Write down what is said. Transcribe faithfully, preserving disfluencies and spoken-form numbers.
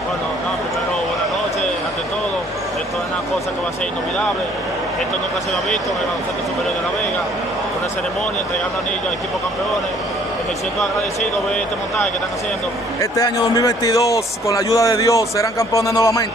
Bueno, no, primero buenas noches, ante todo. Esto es una cosa que va a ser inolvidable. Esto nunca se había visto en el baloncesto superior de La Vega. Una ceremonia entregando anillos a equipos campeones. Me siento agradecido ver este montaje que están haciendo. Este año dos mil veintidós, con la ayuda de Dios, serán campeones nuevamente.